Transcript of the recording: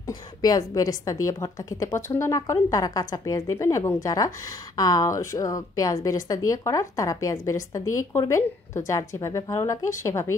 পেঁয়াজ বেরেস্তা দিয়ে ভর্তা খেতে পছন্দ না করেন তারা কাঁচা পেঁয়াজ দেবেন, এবং যারা পেঁয়াজ বেরেস্তা দিয়ে করার তারা পেঁয়াজ বেরেস্তা দিয়েই করবেন। তো যার যেভাবে ভালো লাগে সেভাবেই।